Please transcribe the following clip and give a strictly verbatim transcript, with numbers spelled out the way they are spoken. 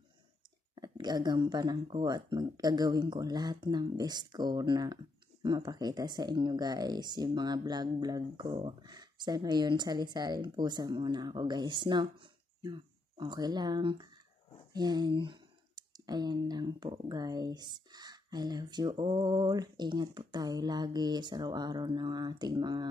At gagampanan ko at magagawin ko lahat ng best ko na mapakita sa inyo guys yung mga vlog-vlog ko. Sa ngayon, sali-salin pusa muna ako guys, no? Okay lang. Ayan. Ayan lang po guys. I love you all. Ingat po tayo lagi sa araw-araw ng ating mga